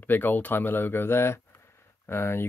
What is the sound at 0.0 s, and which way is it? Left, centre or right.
Speech, left.